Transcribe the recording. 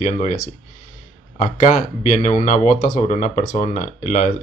Y así. Acá viene una bota sobre una persona.